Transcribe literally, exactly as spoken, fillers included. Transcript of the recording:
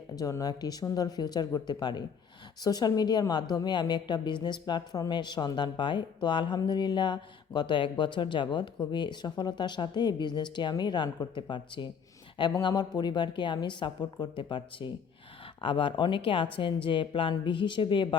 জন্য একটি সুন্দর ফিউচার করতে পারি। সোশ্যাল মিডিয়ার মাধ্যমে আমি একটা বিজনেস প্ল্যাটফর্মের সন্ধান পাই। তো আলহামদুলিল্লাহ, গত এক বছর যাবৎ খুবই সফলতার সাথে এই বিজনেসটি আমি রান করতে পারছি এবং আমার পরিবারকে আমি সাপোর্ট করতে পারছি। আবার অনেকে আছেন যে প্ল্যান বি হিসেবে।